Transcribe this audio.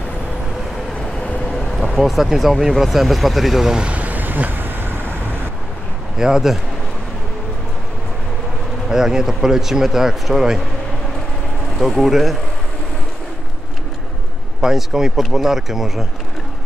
A po ostatnim zamówieniu wracałem bez baterii do domu. Jadę. A jak nie, to polecimy tak jak wczoraj. Do góry. Pańską i pod Bonarkę może.